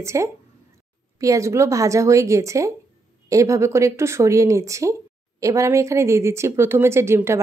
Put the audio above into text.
পেঁয়াজগুলো ভাজা হয়ে গিয়েছে, এইভাবে করে একটু সরিয়ে নিচ্ছি। এবার আমি এখানে দিয়ে দিচ্ছি প্রথমে যে ডিমটা।